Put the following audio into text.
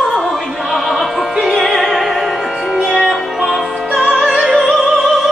Я куплет не повторю.